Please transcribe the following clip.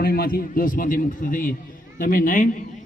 માંથી દોષમાંથી મુક્ત થઈએ. તમે નહીં.